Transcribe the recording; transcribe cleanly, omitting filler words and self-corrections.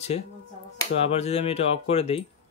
তো আবার যদি আমি এটা অফ করে দিই।